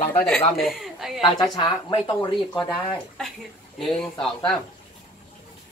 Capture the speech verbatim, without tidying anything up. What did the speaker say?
ลองตั้งใจอีกรอบหนึง โอเค ตั้งช้าๆ ไม่ต้องรีบก็ได้ หนึ่งสองสาม